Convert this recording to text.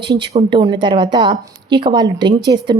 ఆలోచించుకుంటూ ఉన్న తర్వాత ఇక వాళ్ళు డ్రింక్ చేస్తున్న.